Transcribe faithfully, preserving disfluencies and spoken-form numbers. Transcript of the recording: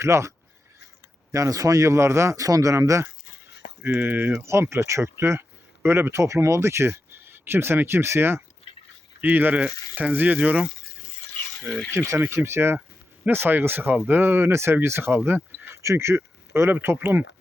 Plak. Yani son yıllarda, son dönemde e, komple çöktü. Öyle bir toplum oldu ki kimsenin kimseye, iyileri tenzih ediyorum. E, kimsenin kimseye ne saygısı kaldı, ne sevgisi kaldı. Çünkü öyle bir toplum.